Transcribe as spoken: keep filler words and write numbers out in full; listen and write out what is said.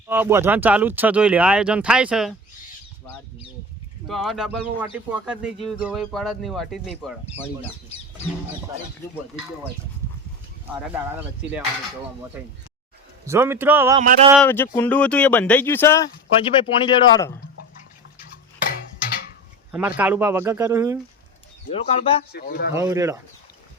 બોધવાનું ચાલુ જ છે, જોઈ લે, આયોજન થાય છે. તો હવે ડબલમાં વાટી પોક જ નહીં જીવ તો ભાઈ, પડે જ નહીં, વાટી જ નહીં પડે. અરે દાડા વચ્ચે લેવાનું તો આમાં થઈને. જો મિત્રો, હવે અમારા જે કુંડું હતું એ બંધાઈ ગયું છે. કોંજીભાઈ, પોણી લેડો હાડો. અમારે કાળુબા વગર કરું છું. હવ રેડો.